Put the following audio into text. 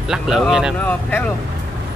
Lắc lượng nha anh em. Nó ôm khéo luôn.